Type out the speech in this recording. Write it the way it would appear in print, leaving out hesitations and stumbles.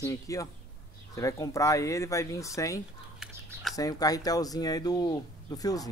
Aqui, ó. Você vai comprar ele, vai vir sem o carretelzinho aí do fiozinho.